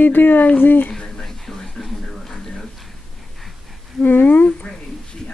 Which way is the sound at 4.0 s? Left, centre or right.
Left.